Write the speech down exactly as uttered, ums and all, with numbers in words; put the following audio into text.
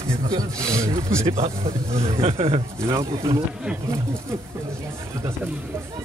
Ne poussez pas. Il y en a pour tout le monde.